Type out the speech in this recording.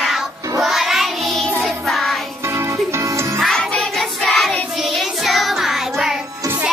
Out what I need to find. I pick a strategy and show my work.